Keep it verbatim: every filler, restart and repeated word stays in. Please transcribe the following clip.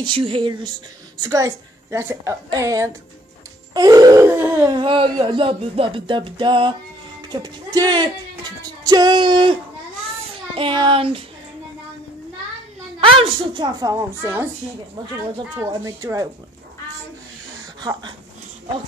You haters. So guys, that's it. And and I'm still trying to find what I'm saying. I'm just gonna get a bunch of words up till I make the right one. Okay.